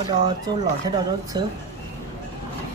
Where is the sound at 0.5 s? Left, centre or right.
Centre.